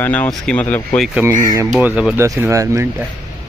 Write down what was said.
ना उसकी मतलब कोई कमी नहीं है, बहुत ज़बरदस्त इन्वायरमेंट है।